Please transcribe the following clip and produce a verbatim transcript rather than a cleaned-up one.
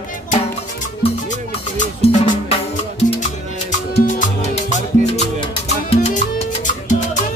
Miren, mis queridos suscriptores, solo aquí se da eso, en el Parque Libertad.